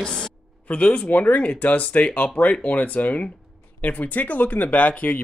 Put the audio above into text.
For those wondering, it does stay upright on its own. And if we take a look in the back here, you